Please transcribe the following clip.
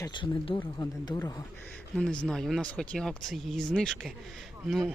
Що недорого, недорого. Ну, не знаю. У нас хоч і акції, і знижки, ну.